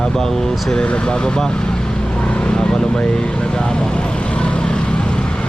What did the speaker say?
Habang sila nagbababa, ako na may nag-aabang.